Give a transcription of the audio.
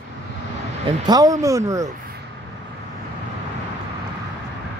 And power moonroof.